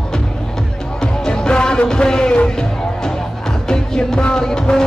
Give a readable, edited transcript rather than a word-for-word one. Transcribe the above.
And by the way, I think you're naughty, but.